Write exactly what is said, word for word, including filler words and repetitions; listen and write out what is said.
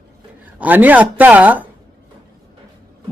आणि आत्ता.